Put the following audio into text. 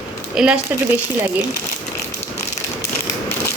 এলাচটা একটু বেশি লাগে।